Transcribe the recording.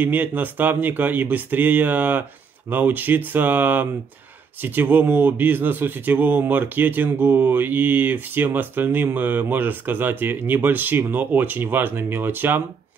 Иметь наставника и быстрее научиться сетевому бизнесу, сетевому маркетингу и всем остальным, можно сказать, небольшим, но очень важным мелочам.